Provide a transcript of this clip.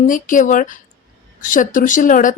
केवळ शत्रूशी लढत.